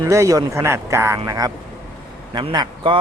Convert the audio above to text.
เลื่อยยนต์ขนาดกลางนะครับ น้ำหนักก็